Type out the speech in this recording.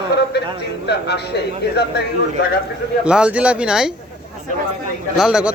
লাল জিলাপি নাই? লালটা কত?